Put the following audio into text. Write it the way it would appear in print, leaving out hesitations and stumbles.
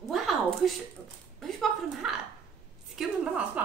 Wow, hur smakar de här? Skum banansmak.